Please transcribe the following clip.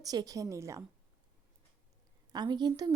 চেখে নিলাম। আমি কিন্তু।